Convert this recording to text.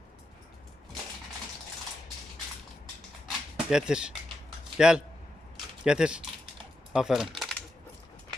Getir. Gel. Getir. Aferin.